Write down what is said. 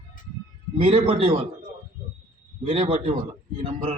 మీరే పట్టి ఇవ్వాలి, మీరే పట్టి ఇవ్వాలి ఈ నెంబర్.